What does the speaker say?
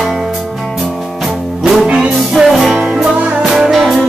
Hope is the wild.